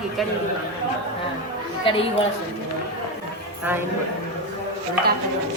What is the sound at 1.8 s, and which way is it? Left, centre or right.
Speech, centre.